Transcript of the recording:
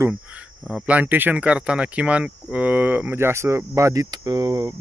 Plantation करताना किमान म्हणजे असं बाधित.